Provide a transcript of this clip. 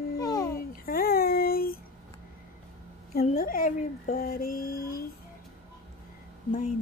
Hi! Hello, everybody! My